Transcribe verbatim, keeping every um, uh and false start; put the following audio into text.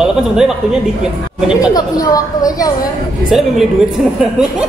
Walaupun sebenarnya waktunya dikit, menyempatkan. Nggak punya waktu aja, Bang. Saya lebih milih duit sebenarnya.